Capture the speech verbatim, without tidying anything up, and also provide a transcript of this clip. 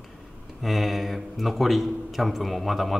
えー、残りキャンプもまだま